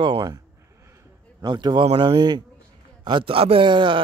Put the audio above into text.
Ouais. Donc tu vois mon ami. Ah ben.